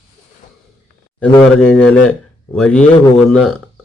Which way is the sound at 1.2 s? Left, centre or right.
Centre.